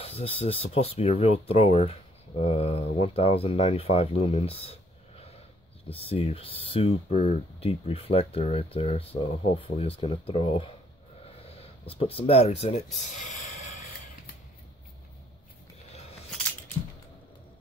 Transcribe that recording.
This is supposed to be a real thrower, 1095 lumens. You can see super deep reflector right there, so hopefully it's gonna throw. Let's put some batteries in it.